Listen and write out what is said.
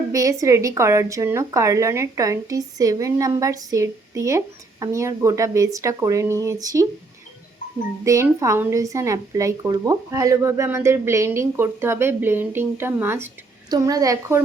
Base ready করার জন্য কার্লনের 27 number set দিয়ে আমি আর গোটা বেসটা করে নিয়েছি। দেন ফাউন্ডেশন অ্যাপ্লাই করব। ভালোভাবে আমাদের ব্লেন্ডিং করতে হবে, ব্লেন্ডিংটা মাস্ট। তোমরা দেখো।